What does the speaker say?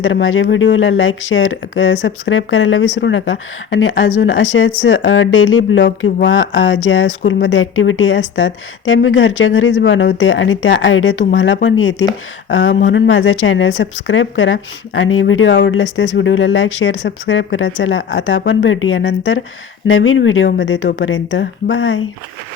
तर माझ्या व्हिडिओला like, share, subscribe करायला विसरू नका. आणि अजून अशाच डेली ब्लॉग किंवा ज्या स्कूलमध्ये ॲक्टिव्हिटी असतात त्या मी घरच्या घरीच बनवते आणि त्या आयडिया तुम्हाला पण येतील, म्हणून माझा चॅनल सबस्क्राईब करा. आणि व्हिडिओ आवडला असल्यास व्हिडिओला like, share, subscribe करा. चला, आता आपण भेटूया नंतर नवीन व्हिडिओमध्ये. तोपर्यंत बाय.